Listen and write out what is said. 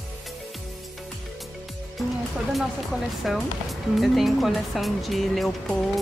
É toda a nossa coleção. Eu tenho coleção de Leopold.